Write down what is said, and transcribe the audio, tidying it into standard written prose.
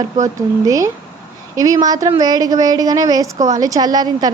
సరిపోతుంది. ఇవి మాత్రం వేడిగా వేడిగానే వేసుకోవాలి, చల్లారిన తర్వాత.